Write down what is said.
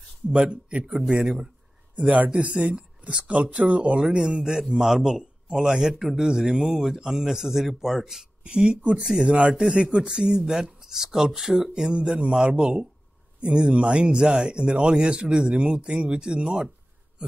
But it could be anywhere. And the artist said, the sculpture was already in that marble. All I had to do is remove unnecessary parts. He could see, as an artist, he could see that sculpture in that marble in his mind's eye, and then all he has to do is remove things which is not.